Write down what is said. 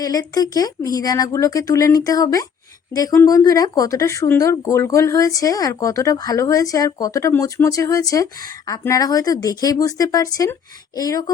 তেলের থেকে মিহিদানাগুলোকে তুলে নিতে হবে। দেখুন বন্ধুরা, কতটা সুন্দর গোল গোল হয়েছে আর কতটা ভালো হয়েছে আর কতটা মুচমুচে হয়েছে, আপনারা হয়তো দেখেই বুঝতে পারছেন। এইরকম।